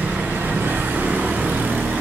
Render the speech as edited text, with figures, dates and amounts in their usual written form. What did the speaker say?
(no speech)